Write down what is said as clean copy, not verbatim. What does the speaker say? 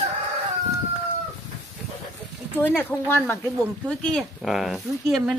Cái chuối này không ngon bằng cái buồng chuối kia. Chuối kia mới.